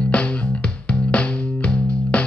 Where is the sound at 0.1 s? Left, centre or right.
Left.